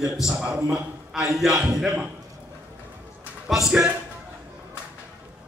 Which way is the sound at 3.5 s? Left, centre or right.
Centre.